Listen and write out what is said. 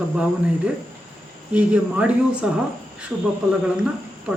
ಭಾವನೆ ಇದೆ. ಹೀಗೆ ಮಾಡಿಯೂ ಸಹ ಶುಭ ಫಲಗಳನ್ನು.